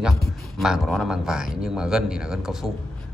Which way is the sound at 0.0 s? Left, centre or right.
Centre.